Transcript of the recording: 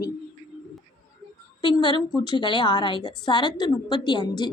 பின்வரும் கூற்றுகளை ஆராய்க. சரத்து 35.